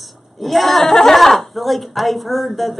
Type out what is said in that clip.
Yeah. Like, I've heard that.